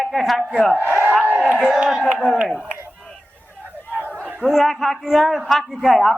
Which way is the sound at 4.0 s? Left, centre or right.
Right.